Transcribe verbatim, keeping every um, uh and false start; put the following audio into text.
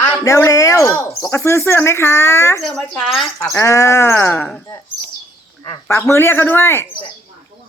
เร็วๆบอกก็ซื้อเสื้อไหมคะ เสื้อไหมคะ เออ ฝากมือเรียกเขาด้วย